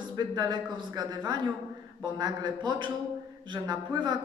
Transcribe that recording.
Zbyt daleko w zgadywaniu, bo nagle poczuł, że napływa.